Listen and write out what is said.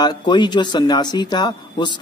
कोई जो सन्यासी था उस।